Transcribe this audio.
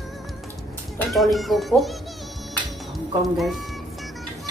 Cocolin kerupuk Hongkong guys.